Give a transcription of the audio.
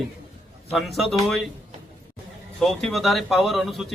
સંસદ હોય, સૌથી વધારે પાવર અનુસૂચિત.